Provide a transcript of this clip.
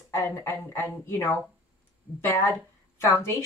and you know, bad foundation.